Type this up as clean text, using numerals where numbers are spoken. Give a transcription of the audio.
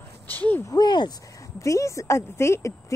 Gee whiz, these